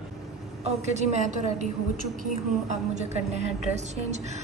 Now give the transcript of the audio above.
Okay जी, मैं तो ready हो चुकी हूँ। अब मुझे करना है ड्रेस चेंज।